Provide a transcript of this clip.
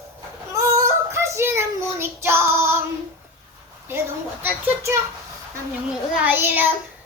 무카시는 문익점 대동고자 추추 남영유사 이름.